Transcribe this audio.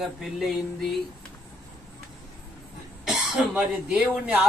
పెళ్ళయింది. మరి దేవుణ్ణి.